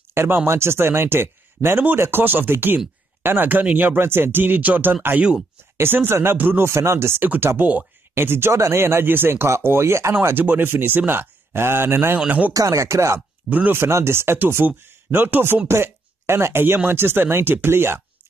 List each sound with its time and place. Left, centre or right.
0.1 s speech: right
6.7 s speech: right
10.4 s speech: right
12.3 s speech: right
12.5 s speech: right
13.5 s speech: right
13.7 s speech: right